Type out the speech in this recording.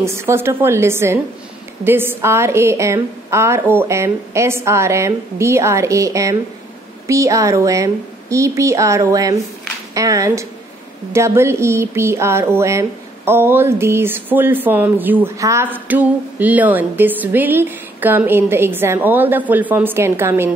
First of all, listen. This RAM, ROM, SRM, DRAM, PROM, EPROM and EEPROM, all these full form you have to learn. This will come in the exam. All the full forms can come in.